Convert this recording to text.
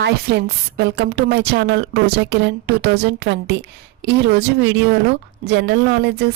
Hi friends, welcome to my channel Roja Kiran 2020. ఈరోజు వీడియోలో general నాలెడ్జ్కి.